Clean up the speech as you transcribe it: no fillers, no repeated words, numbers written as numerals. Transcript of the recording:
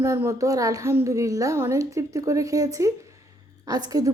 মতো। আর আলহামদুলিল্লাহ অনেক তৃপ্তি করে খেয়েছি। আজকে।